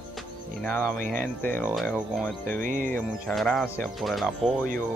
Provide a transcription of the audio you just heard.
Y nada, mi gente, lo dejo con este vídeo. Muchas gracias por el apoyo.